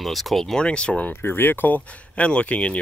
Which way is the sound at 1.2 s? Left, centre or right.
Left.